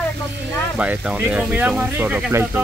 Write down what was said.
Va, esta onda ya son un solo pleito.